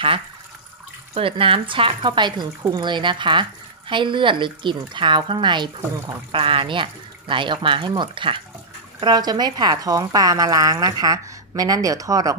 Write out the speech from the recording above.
เปิดน้ำชะเข้าไปถึงพุงเลยนะคะ ให้เลือดหรือกลิ่นคาวข้างในพุงของปลาเนี่ยไหลออกมาให้หมดค่ะ เราจะไม่ผ่าท้องปลามาล้างนะคะ ไม่นั้นเดี๋ยวทอดออก